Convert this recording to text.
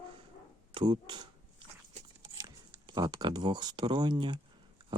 Тут платка двохстороння.